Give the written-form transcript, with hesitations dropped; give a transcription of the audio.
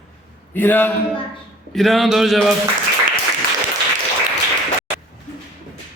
İran. İran'a doğru cevap.